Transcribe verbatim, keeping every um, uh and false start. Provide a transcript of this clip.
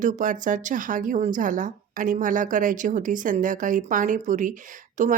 दुपारचा चहा घेऊन झाला आणि मला करायची होती संध्याकाळी पाणीपुरी. तुम्हाला.